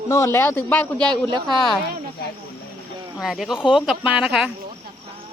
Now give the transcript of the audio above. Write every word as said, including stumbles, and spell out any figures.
โน่นแล้วถึงบ้านคุณยายอุ่นแล้วค่ะ อ่าเดี๋ยวก็โค้งกลับมานะคะ